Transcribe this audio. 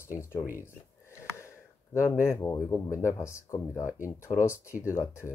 Stories. 그 다음에 뭐 이거 맨날 봤을 겁니다. Interested 같은.